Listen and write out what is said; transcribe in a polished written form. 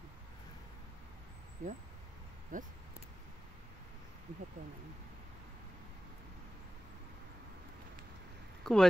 Ja? Was? Ich hab keine Ahnung. Guck mal.